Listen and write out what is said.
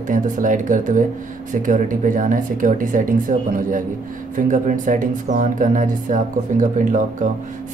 हैं तो स्लाइड करते हुए सिक्योरिटी पे जाना है, सिक्योरिटी सेटिंग से ओपन हो जाएगी। फिंगरप्रिंट सेटिंग्स को ऑन करना है, जिससे आपको फिंगरप्रिंट लॉक का।